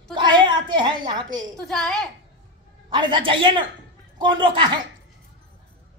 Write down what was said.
काहे आते हैं यहाँ पे? तू जाए। अरे जाइए ना, कौन रोका है?